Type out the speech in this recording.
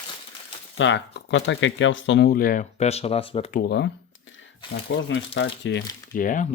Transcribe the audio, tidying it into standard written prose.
Так, так як я встановлюю перший раз вертула, на кожній статі є.